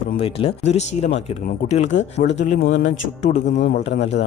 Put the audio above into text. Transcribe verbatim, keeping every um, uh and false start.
വെറും വയറ്റിൽ ഇതൊരു ശീലമാക്കി എടുക്കണം. കുട്ടികൾക്ക് വെളുത്തുള്ളി മൂന്നെണ്ണം ചുട്ടു കൊടുക്കുന്നത് വളരെ നല്ലതാണ്.